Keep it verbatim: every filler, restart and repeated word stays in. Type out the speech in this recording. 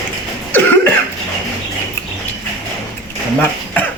Tamak.